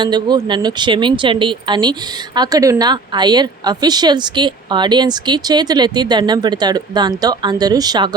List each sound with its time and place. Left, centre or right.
0.0 s speech: centre